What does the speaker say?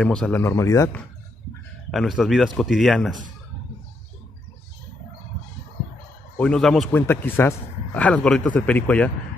A la normalidad, a nuestras vidas cotidianas. Hoy nos damos cuenta quizás, las gorditas del perico allá.